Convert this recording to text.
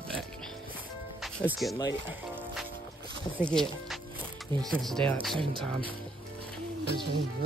Back. It's getting late. I think it, since daylight saving time. It's